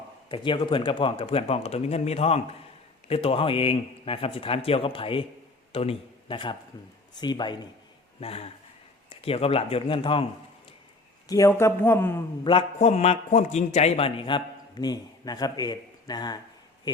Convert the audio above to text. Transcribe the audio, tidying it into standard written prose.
ก็เกี่ยวกับเพื่อนกับพ้องกับเพื่อนพ้องก็ต้องมีเงินมีทอง หรือตัวเฮาเองนะครับสิถามเกี่ยวกับไผตัวนี้นะครับสี่ใบนี่นะฮะ เกี่ยวกับลาภยศเงินทอง เกี่ยวกับความรักความมักความจริงใจบ้านี้ครับ นี่นะครับเอดนะฮะ